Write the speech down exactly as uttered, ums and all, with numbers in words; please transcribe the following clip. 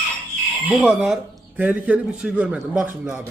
Bu kadar tehlikeli bir şey görmedim. Bak şimdi abi.